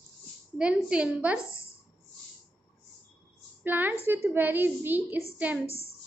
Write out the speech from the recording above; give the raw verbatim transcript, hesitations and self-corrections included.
Then climbers, plants with very weak stems.